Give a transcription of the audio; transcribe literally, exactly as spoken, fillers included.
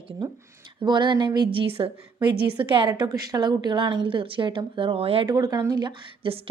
അതുപോലെ തന്നെ veggies veggies ക്യാരറ്റൊക്കെ ഇഷ്ടമുള്ള കുട്ടികളാണെങ്കിൽ തീർച്ചയായിട്ടും അത് റോ ആയിട്ട് കൊടുക്കണമെന്നില്ല, ജസ്റ്റ്.